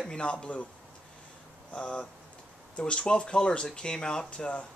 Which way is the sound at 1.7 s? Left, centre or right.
Left.